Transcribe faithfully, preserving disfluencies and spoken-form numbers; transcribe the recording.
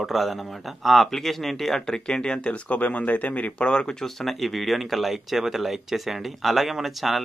రాదన్నమాట. ఆ అప్లికేషన్ ఏంటి, ఆ ట్రిక్ ఏంటి అని తెలుసుకోబోయే ముందు అయితే మీరు ఇప్పటివరకు చూస్తున్న ఈ వీడియోని ఇంకా లైక్ చేయకపోతే లైక్ చేసేయండి. అలాగే మన ఛానల్.